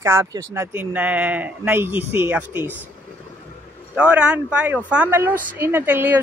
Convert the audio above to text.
Κάποιος να ηγηθεί αυτής. Τώρα αν πάει ο Φάμελος είναι τελείως.